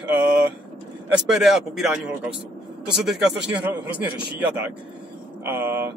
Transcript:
SPD a popírání holokaustu. To se teďka strašně hrozně řeší a tak. A